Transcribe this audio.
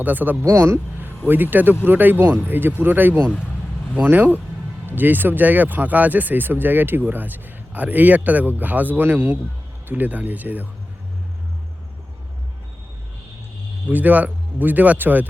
সাদা সাদা বন, ওই দিকটায় তো পুরোটাই বন, এই যে পুরোটাই বন, বনেও যেই সব জায়গায় ফাঁকা আছে সেই সব জায়গায় ঠিক ওরা আছে। আর এই একটা দেখো ঘাস বনে মুখ তুলে দাঁড়িয়েছে, এই দেখো, বুঝতে পারছো হয়তো।